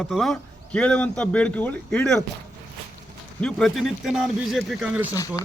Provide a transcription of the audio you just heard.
ಅಥವಾ ಕೇಳುವಂಥ ಬೇಡಿಕೆಗಳು ಈಡೇರ್ತಾವೆ. ನೀವು ಪ್ರತಿನಿತ್ಯ ನಾನು BJP Congress ಅಂತ ಹೋದ್ರೆ.